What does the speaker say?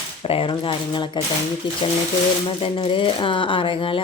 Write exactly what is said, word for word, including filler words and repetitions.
പ്രെയറും കാര്യങ്ങളൊക്കെ കഴിഞ്ഞ് കിച്ചണിലേക്ക് വരുമ്പോൾ തന്നെ ഒരു ആറേകാല്.